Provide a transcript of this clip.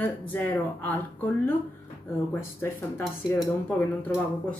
Zero alcol. Questo è fantastico, era da un po' che non trovavo questo.